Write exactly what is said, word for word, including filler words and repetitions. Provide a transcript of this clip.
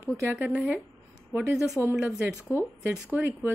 आपको क्या करना है? What is the formula of Z score? Z score equal.